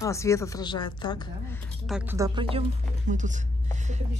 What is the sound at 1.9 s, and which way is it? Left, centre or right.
Speech, centre.